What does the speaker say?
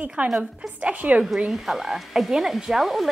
Kind of pistachio green color. Again, gel or